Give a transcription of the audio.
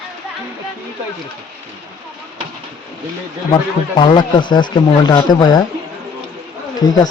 আমার খুব ভালো লাগতেছে আজকে মোবাইলটা হাতে পায়া। ঠিক আছে।